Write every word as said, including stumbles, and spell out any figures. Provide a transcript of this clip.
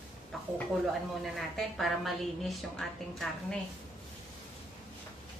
Pakukuluan muna natin para malinis yung ating karne.